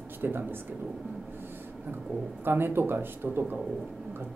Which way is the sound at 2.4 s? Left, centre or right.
Right.